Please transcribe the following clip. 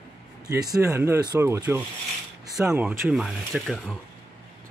也是很热，所以我就上网去买了这个。